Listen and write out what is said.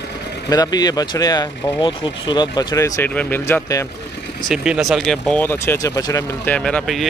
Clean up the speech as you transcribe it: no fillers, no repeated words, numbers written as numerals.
मेरा भी ये बछड़े हैं, बहुत खूबसूरत बछड़े इस साइड में मिल जाते हैं। सिब्बी नस्ल के बहुत अच्छे अच्छे बछड़े मिलते हैं। मेरा भी ये।